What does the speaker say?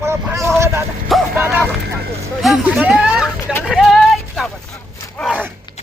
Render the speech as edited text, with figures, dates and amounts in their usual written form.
ભાગો હવે દાદા, દાદા.